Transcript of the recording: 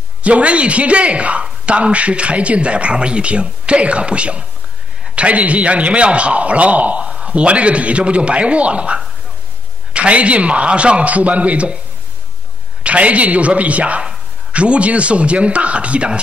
有人一提这个，当时柴进在旁边一听，这可不行。柴进心想：你们要跑了，我这个底这不就白握了吗？柴进马上出班跪奏。柴进就说：“陛下，如今宋江大敌当前。”